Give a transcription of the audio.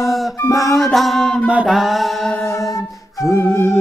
まだまだ。